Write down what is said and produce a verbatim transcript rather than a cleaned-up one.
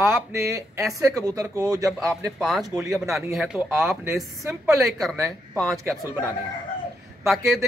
आपने ऐसे कबूतर को जब आपने पांच गोलियां बनानी है तो आपने सिंपल एक करना है, पांच कैप्सूल बनाने हैं, ताकि।